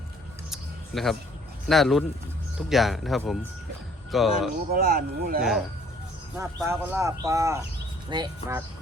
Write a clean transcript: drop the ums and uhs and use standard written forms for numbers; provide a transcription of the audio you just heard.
นะครับ น่าลุ้นทุกอย่างนะครับผม ก็ ล่าหนูก็ล่าหนูแล้ว เนี่ย หน้าปลาก็ล่าปลา นี่มา